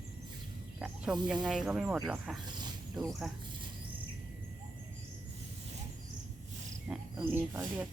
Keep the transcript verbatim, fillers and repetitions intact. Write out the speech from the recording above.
จะชมยังไงก็ไม่หมดหรอกค่ะ ดูค่ะ เนี่ยตรงนี้เขาเรียก